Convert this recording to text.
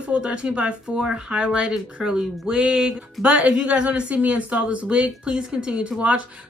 Full 13x4 highlighted curly wig. But if you guys want to see me install this wig, please continue to watch.